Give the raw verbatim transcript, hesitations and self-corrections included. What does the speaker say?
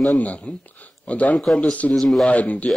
Hm? Und dann kommt es zu diesem Leiden. Die